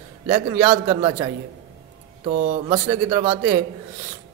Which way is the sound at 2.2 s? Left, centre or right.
Right.